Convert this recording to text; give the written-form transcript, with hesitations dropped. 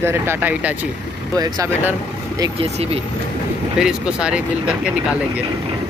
इधर है टाटा हिटाची, दो एक्सावेटर, एक जेसीबी, फिर इसको सारे मिल करके निकालेंगे।